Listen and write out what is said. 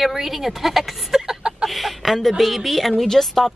I'm reading a text. And the baby, and we just stopped.